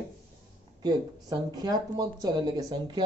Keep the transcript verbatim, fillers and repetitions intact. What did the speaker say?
કે સંખ્યાત્મક ચલ એટલે કે સંખ્યા.